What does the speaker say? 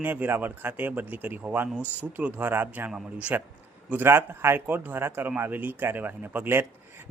વેરાવળ ખાતે બદલી કરી હોવાનું સૂત્રો દ્વારા જાણવા મળ્યું છે. ગુજરાત હાઈકોર્ટ દ્વારા કરવામાં આવેલી કાર્યવાહીને પગલે.